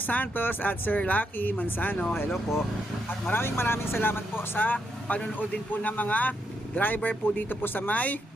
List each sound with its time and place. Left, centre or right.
0.0 s speech: left
3.3 s speech: left